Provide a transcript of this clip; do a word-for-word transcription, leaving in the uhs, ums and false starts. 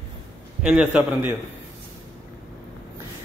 Él ya está prendido.